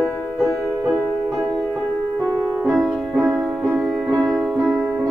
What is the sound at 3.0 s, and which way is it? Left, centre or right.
Music, centre.